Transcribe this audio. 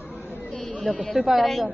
Y Lo que estoy pagando.